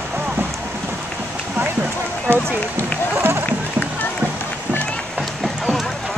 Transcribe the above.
Protein.